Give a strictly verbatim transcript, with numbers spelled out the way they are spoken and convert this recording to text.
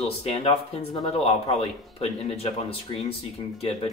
Little standoff pins in the middle. I'll probably put an image up on the screen so you can get a better